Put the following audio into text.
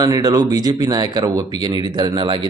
ನೀಡಲು ಬಿಜೆಪಿ ನಾಯಕರು ಒಪ್ಪಿಗೆ ನೀಡಿದ್ದಾರೆನ್ನಲಾಗಿದೆ.